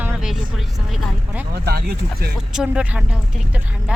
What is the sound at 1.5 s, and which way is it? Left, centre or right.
Speech, right.